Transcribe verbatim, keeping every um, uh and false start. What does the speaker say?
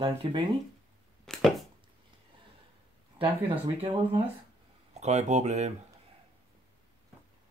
Danke, Benny. Danke, dass du mitgeholfen hast. Kein Problem.